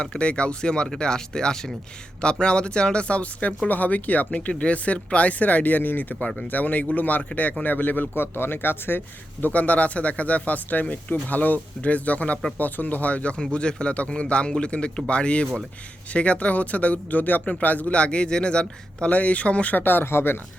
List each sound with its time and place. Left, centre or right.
0.0 s speech: left
3.7 s speech: left
8.1 s speech: left
9.4 s speech: left
13.4 s speech: left
17.9 s speech: left
19.7 s speech: left